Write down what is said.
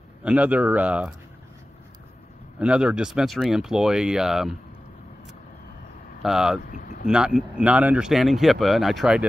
Another dispensary employee not understanding HIPAA, and I tried